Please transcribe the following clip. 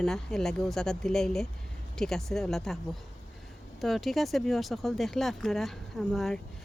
না, এর লাগে ও জায়গা দিলাইলে ঠিক আছে, ওলা থাকবো। তো ঠিক আছে ভিউয়ার্স সকল, দেখলা আপনারা আমার।